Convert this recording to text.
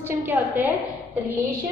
System क्या होता है? रिलेशन।